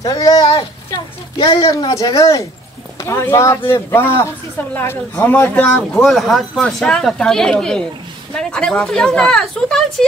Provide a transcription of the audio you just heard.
चलिए यार, ये अंगना छै गे। बाप रे बाप, कुर्सी सब लागल। हमर तऽ आब गोल हाथ पर सब टटा गेल गे। अरे उठियौ ना, सुतल छी।